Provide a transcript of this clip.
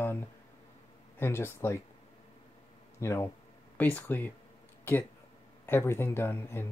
Done and just like, you know, basically get everything done in